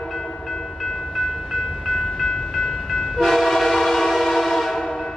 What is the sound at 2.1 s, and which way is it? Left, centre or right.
Train, centre.